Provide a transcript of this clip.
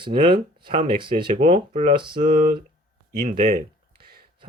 는 3x의 제곱 플러스 2인데.